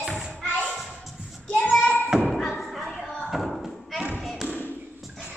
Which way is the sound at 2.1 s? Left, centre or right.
Centre.